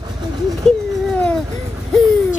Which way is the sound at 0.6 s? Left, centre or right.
Centre.